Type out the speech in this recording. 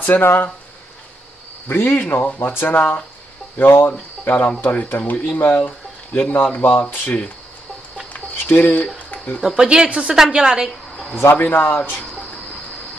Macena, blíž no, Macena, jo, já dám tady ten můj e-mail, 1, 2, 3, 4. No podívej, co se tam dělá, dej. Zavináč.